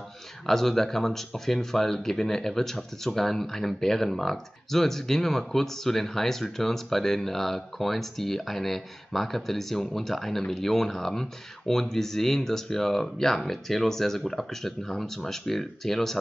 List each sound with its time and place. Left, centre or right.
0.5 s speech: centre